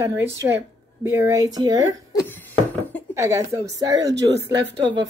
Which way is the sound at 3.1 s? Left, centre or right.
Centre.